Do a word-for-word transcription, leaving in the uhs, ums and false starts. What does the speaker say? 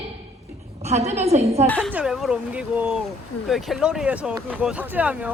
받으면서 인사. 편집 앱으로 옮기고 그 갤러리에서 그거 삭제하면.